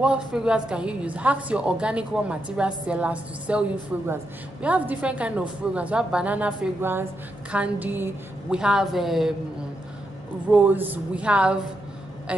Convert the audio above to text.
What fragrance can you use? Ask your organic raw material sellers to sell you fragrance. We have different kind of fragrance. We have banana fragrance, candy, we have rose, we have